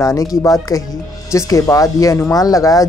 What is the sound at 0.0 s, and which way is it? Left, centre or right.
Speech, left.